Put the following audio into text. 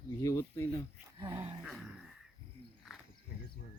हे होत नाही ना.